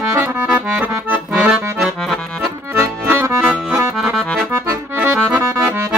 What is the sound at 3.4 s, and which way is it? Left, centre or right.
Accordion, centre.